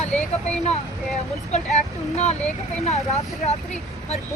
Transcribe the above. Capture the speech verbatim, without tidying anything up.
లేకపోయినా, municipal act ఉన్నా లేకపోయినా రాత్రి రాత్రి మరి.